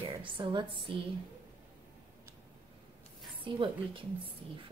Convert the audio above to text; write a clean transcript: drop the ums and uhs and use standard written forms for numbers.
Here. So let's see what we can see.